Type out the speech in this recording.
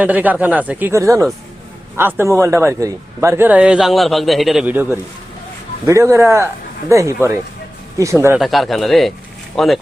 কারখানা আছে, কি করি জানোস? আস্তে মোবাইলটা বাইর করি, বাইর করে এই জানলার ফাঁক দিয়ে হেটারে ভিডিও করি, ভিডিও করে দেখি পরে কি সুন্দর একটা কারখানা রে, অনেক।